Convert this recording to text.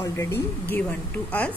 Already given to us.